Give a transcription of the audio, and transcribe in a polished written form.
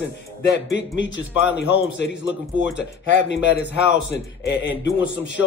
That Big Meech is finally home, said he's looking forward to having him at his house and doing some shows.